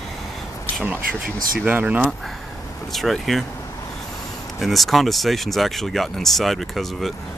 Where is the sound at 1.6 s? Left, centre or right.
Centre.